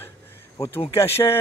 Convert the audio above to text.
Pour ton cachet.